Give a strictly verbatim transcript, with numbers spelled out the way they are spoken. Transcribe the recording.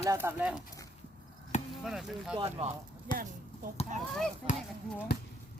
แล้วตับแล้ว มันอาจจะ ก่อนบ่ ย่านตกทาง กระทวง